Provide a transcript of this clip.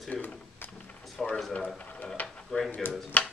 Too, as far as grain goes.